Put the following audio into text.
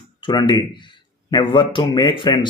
చూడండి, never to make friends.